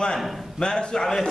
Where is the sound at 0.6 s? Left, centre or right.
Left.